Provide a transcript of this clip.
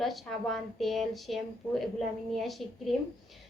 সাবান, তেল, শ্যাম্পু এগুলো আমি নিয়ে আসি, ক্রিম।